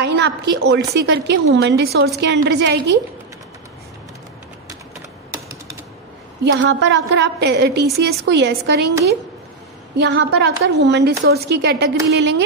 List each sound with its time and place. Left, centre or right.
0.0 s a sound: right
0.7 s a woman's voice: right
6.4 s a woman's voice: right
9.9 s a woman's voice: right